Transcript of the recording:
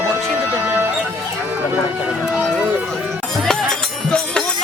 Jamuna.